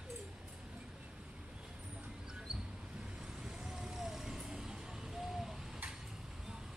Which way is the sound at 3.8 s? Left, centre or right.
Centre.